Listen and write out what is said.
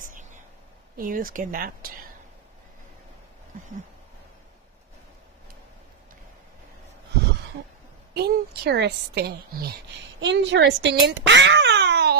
He was kidnapped. Interesting. Interesting and ow!